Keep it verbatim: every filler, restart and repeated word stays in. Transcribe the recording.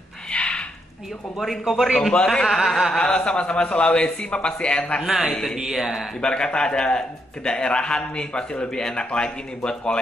Ya, ayo komporin, komporin. Komporin. Kalau sama-sama Sulawesi mah pasti enak. sih. Nah, Itu dia. Ibarat kata ada kedaerahan nih, pasti lebih enak lagi nih buat collab.